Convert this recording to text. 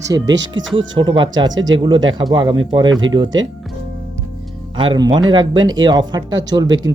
বেশ কিছু ছোট বাচ্চা আছে যেগুলো দেখাবো আগামী পরের ভিডিওতে। আর মনে রাখবেন এই অফারটা চলবে কিন্তু।